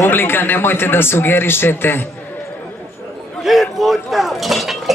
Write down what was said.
Publika, nemojte da sugerišete.